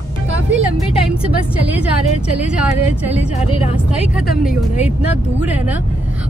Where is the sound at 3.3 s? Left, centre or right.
Centre.